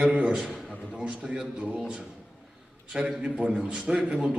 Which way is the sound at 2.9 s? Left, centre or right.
Centre.